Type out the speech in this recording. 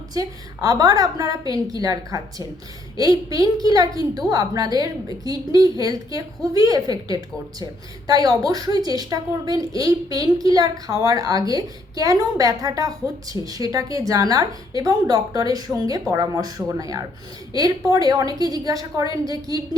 হচ্ছে, আবার আপনারা পেন কিলার খাচ্ছেন। এই পেন কিলার কিন্তু আপনাদের কিডনি হেলথকে খুবই এফেক্টেড করছে। তাই অবশ্যই চেষ্টা করবেন এই পেন কিলার খাওয়ার আগে কেন ব্যথাটা হচ্ছে সেটাকে জানার এবং ডক্টরের সঙ্গে পরামর্শ নেওয়ার। এরপরে অনেকেই জিজ্ঞাসা করেন যে কিডনি